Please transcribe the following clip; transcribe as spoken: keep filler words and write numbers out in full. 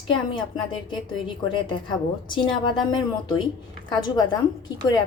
আজকে আমি আপনাদেরকে তৈরি করে দেখাবো চীনা বাদামের মতোই কাজু বাদাম কি করে।